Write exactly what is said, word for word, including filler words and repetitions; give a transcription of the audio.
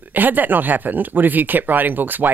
Had that not happened, would have you kept writing books way